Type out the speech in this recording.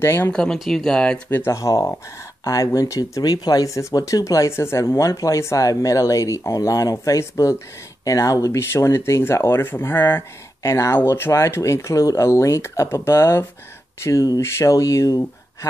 Today I'm coming to you guys with a haul. I went to three places, well, two places, and one place I met a lady online on Facebook, and I will be showing the things I ordered from her, and I will try to include a link up above to show you how.